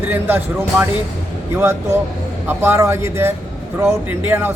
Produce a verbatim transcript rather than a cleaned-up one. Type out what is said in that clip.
ಇದರಿಂದ ಶುರು ಮಾಡಿ ಇವತ್ತು ಅಪಾರವಾಗಿದೆ. ಥ್ರೂಔಟ್ ಇಂಡಿಯಾ ನಾವು.